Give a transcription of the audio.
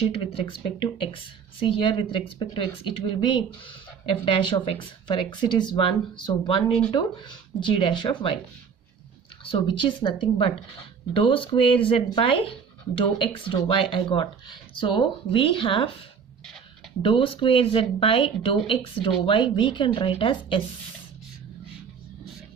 With respect to x. See here, with respect to x it will be f dash of x. For x it is 1, so 1 into g dash of y. So which is nothing but dou square z by dou x dou y I got. So we have dou square z by dou x dou y, we can write as s.